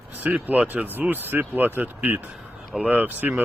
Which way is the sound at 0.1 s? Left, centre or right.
Right.